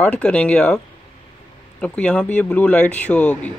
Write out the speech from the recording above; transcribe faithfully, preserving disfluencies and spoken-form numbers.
Start करेंगे आप, आपको यहाँ पे ये blue light show होगी।